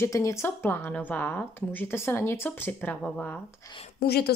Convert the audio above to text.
Můžete něco plánovat, můžete se na něco připravovat, může to